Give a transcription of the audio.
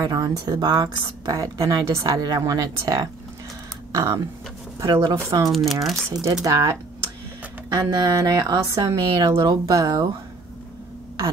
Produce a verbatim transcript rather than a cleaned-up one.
Right onto the box, but then I decided I wanted to um, put a little foam there, so I did that. And then I also made a little bow out